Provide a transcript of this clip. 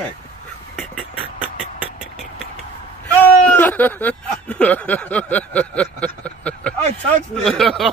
I touched it.